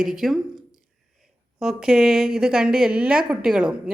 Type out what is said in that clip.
ആയിരിക്കും. ഓക്കേ, ഇത് കണ്ട് എല്ലാ കുട്ടികളും.